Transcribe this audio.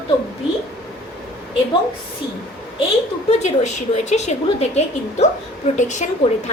তো বি এবং সি, এই দুটো যে রশ্মি রয়েছে সেগুলো থেকে কিন্তু প্রোটেকশন করে থাকে।